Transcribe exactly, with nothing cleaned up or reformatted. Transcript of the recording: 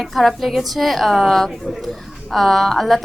খারাপ লেগেছে। আহ, আহ, আল্লাহ।